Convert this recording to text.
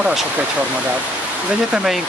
Források egyharmadát. Az egyetemeink.